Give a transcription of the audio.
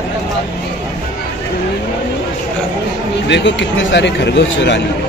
देखो कितने सारे खरगोश चुरा लिए।